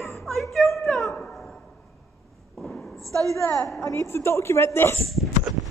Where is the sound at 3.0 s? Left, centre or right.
Right.